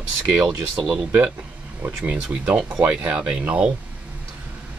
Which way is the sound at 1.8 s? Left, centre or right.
Right.